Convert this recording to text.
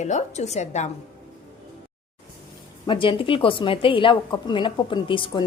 చూసేద్దాం. మరి జంతికల కోసం అయితే ఇలా ఒక కప్పు మినపప్పుని తీసుకొని.